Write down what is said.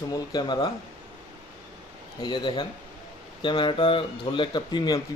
মূল ক্যামেরা। এই যে দেখেন, ক্যামেরাটা ধরলে একটা প্রিমিয়াম।